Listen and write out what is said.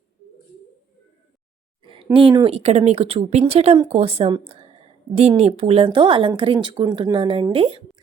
నేను ఇక్కడ మీకు చూపించటం కోసం దీన్ని పూలతో అలంకరించుకుంటున్నానండి.